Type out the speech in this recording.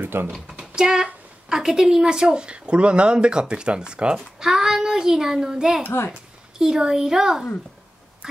じゃあ開けてみましょう。これは何で買ってきたんですか？母の日なので、はい、いろいろ。